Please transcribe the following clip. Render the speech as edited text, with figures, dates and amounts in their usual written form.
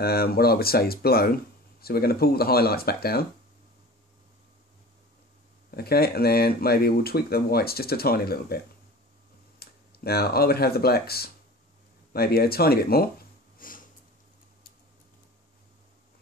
What I would say is blown. So we're going to pull the highlights back down. Okay, and then maybe we'll tweak the whites just a tiny little bit. Now I would have the blacks maybe a tiny bit more.